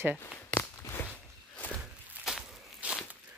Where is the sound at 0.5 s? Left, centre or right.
Left.